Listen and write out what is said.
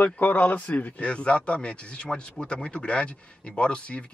Corolla Civic. Exatamente, existe uma disputa muito grande, embora o Civic